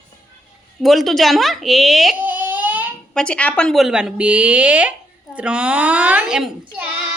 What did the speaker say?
બોલતું જવાનું, હા. એક, પછી આ પણ બોલવાનું, બે, ત્રણ, એમ.